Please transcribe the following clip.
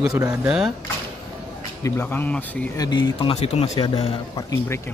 Juga sudah ada. Di belakang masih, di tengah situ masih ada parking brake yang